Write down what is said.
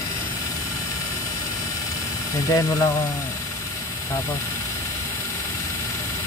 Hintayin mo lang kung tapos.